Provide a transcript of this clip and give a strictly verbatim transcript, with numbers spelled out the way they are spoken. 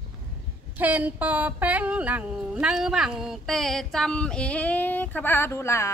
เห็นปอแป้งหนังเนื้อบังเตจำเอขบาดูลา。